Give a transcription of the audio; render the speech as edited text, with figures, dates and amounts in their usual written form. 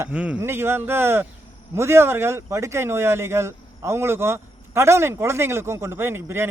இன்னைக்கு வந்து முதியவர்கள், படுக்கை நோயாளிகள் அவங்களுக்கும் கடவுளின் குழந்தைங்களுக்கும் கொண்டு போய் இன்னைக்கு பிரியாணி.